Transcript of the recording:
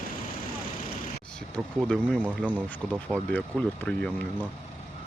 Проходив мимо, глянув, Шкода Фабія, колір приємний на.